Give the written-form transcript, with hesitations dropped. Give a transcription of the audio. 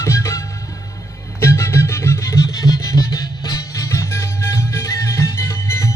(no speech)